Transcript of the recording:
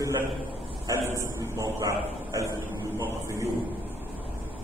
لك 1600 موقع، 1800 موقع في اليوم.